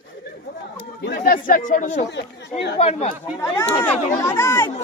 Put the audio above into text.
Just ছোট ছোট।